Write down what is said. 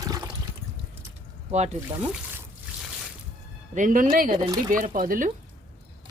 Water ఇద్దాము. రెండు ఉన్నాయి కదండి బీరపాదులు.